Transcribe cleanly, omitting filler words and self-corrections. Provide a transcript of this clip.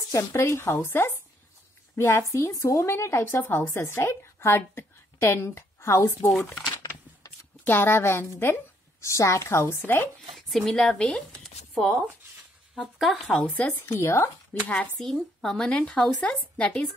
Temporary houses. We have seen so many types of houses, right? Hut, tent, houseboat, caravan, then shack house, right? Similar way for Pucca houses here, we have seen permanent houses, that is